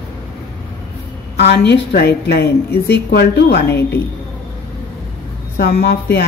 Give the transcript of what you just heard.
on a straight line is equal to 180. Sum of the